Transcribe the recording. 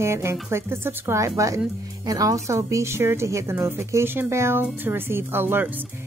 Ahead and click the subscribe button, and also be sure to hit the notification bell to receive alerts.